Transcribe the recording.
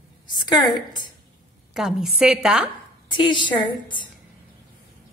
Skirt. Camiseta. T-shirt.